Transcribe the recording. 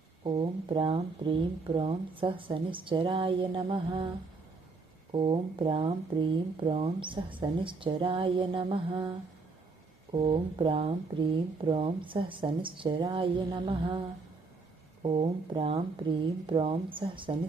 ॐ प्रां प्रीं प्रौं सः शनिश्चराय नमः। ॐ प्रां प्रीं प्रौं सः शनिश्चराय नमः। ॐ प्रां प्रीं प्रौं सः शनिश्चराय नमः। ॐ प्रां प्रीं प्रौं सः।